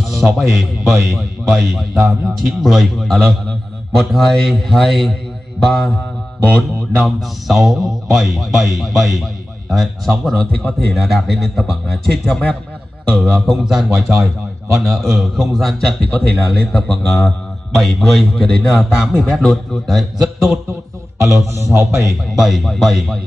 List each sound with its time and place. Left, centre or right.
0.0 s a man's voice: centre
14.1 s a man's voice: right
14.9 s a man's voice: centre
21.2 s a man's voice: right
22.3 s a man's voice: centre